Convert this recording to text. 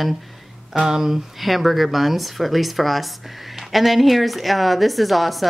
Hamburger buns, for at least for us. And then here's, this is awesome.